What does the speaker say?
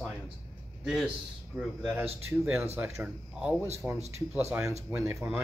Ions. This group that has two valence electron always forms 2 plus ions when they form ions.